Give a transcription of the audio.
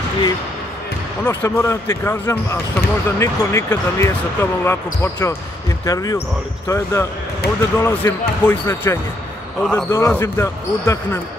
I ono što moram da ti kažem, a što možda niko nikada nije sa tobom ovako počeo intervju, to je da ovde dolazim po izlečenje. Ovde dolazim da udahnem.